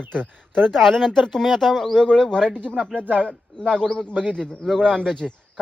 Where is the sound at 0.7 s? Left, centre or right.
Centre.